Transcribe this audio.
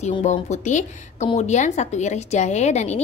Siung bawang putih, kemudian 1 iris jahe, dan ini